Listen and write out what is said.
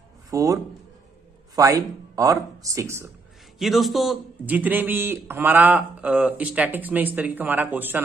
4, 5 और 6। ये दोस्तों जितने भी हमारा स्टैटिक्स में इस तरीके का हमारा क्वेश्चन।